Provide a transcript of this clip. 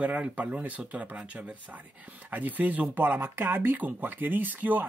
Il pallone sotto la plancia avversaria. Ha difeso un po' la Maccabi con qualche rischio,